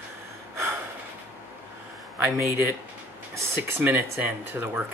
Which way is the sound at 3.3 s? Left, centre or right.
Right.